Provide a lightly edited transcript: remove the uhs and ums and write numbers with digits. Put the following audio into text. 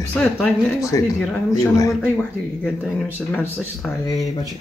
بسيطة، يعني اي واحد يديرها، مش أنا اي واحد يقاد، يعني ما صعيبة شي.